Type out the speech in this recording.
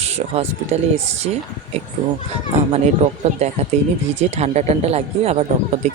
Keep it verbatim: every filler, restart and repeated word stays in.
হসপিটালে এসছে একটু মানে ডক্টর দেখাতে, ইনি ভিজে ঠান্ডা ঠান্ডা লাগিয়ে আবার ডক্টর।